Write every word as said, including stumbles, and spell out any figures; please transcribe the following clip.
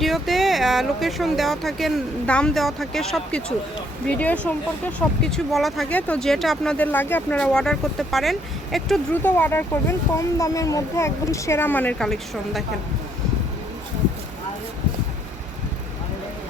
ভিডিওতে লোকেশন দেওয়া থাকে, দাম দেওয়া থাকে, সব কিছু ভিডিও সম্পর্কে সব কিছু বলা থাকে। তো যেটা আপনাদের লাগে আপনারা অর্ডার করতে পারেন, একটু দ্রুত অর্ডার করবেন। কম দামের মধ্যে একদম সেরা মানের কালেকশন দেখেন।